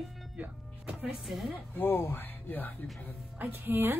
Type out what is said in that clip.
Yeah. Can I sit in it? Whoa, yeah, you can. I can?